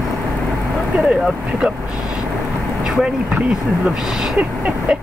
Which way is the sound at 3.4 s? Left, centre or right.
Centre.